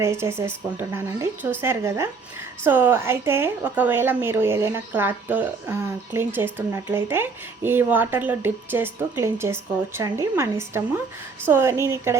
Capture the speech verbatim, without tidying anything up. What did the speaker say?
చేసేసుకుంటున్నానండి. చూశారు కదా. సో అయితే ఒకవేళ మీరు ఏదైనా క్లాత్తో క్లీన్ చేస్తున్నట్లయితే ఈ వాటర్లో డిప్ చేస్తూ క్లీన్ చేసుకోవచ్చు అండి, మన ఇష్టము. సో నేను ఇక్కడ.